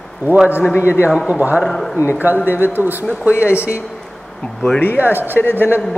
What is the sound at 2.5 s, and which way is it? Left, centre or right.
Speech, right.